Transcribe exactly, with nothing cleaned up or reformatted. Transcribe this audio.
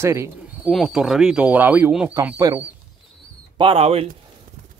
Hacer unos torreritos bravíos, unos camperos, para ver